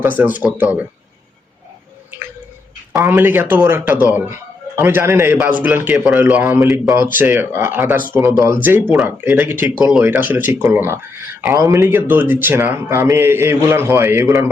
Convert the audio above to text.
Change করতে হবে। আওয়ামী লীগ এত বড় একটা দল, আমি জানি না এই বাসগুলান কে পড়াইলো, আওয়ামী লীগ বা হচ্ছে আদার্স কোনো দল, যেই পড়াক, এটা কি ঠিক করলো? এটা আসলে ঠিক করলো না। আওয়ামী লীগের দোষ দিচ্ছে না আমি, এইগুলান হয়, এগুলান।